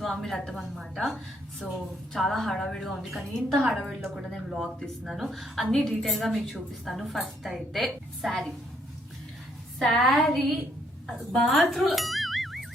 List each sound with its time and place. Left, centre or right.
0.0 s a woman's voice: centre
1.6 s a woman's voice: left
2.1 s a woman's voice: centre
3.0 s a woman's voice: centre
9.7 s a woman's voice: centre